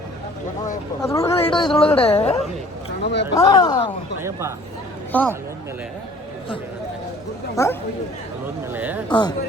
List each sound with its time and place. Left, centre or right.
1.1 s speech: centre
3.0 s speech: left
3.3 s speech: centre
4.2 s speech: centre
5.1 s speech: centre
7.5 s speech: centre
8.7 s speech: centre